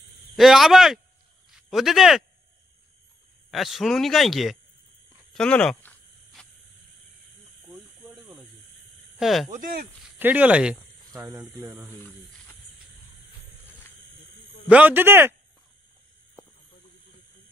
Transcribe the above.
ଏ ଆ ଭାଇ, ଓ ଦିଦି, ଏ ଶୁଣୁନି କାହିଁକି ଚନ୍ଦନ? হ্যাঁ, କେଠି ଗଲା ଇଏ? ସାଇଲେଣ୍ଟ କ୍ଲିୟର ହେଇଯାଇଛି। ବେ ଦିଦି।